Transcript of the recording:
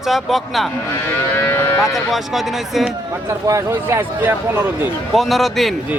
বকনা। বাচ্চার বয়স কয়দিন হয়েছে? বাচ্চার বয়স হয়েছে আজকে 15 দিন। 15 দিন।